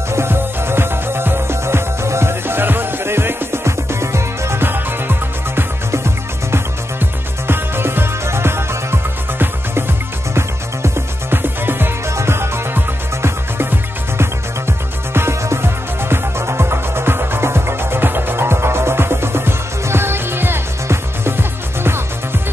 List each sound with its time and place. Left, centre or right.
0.1 s music: right
5.9 s music: right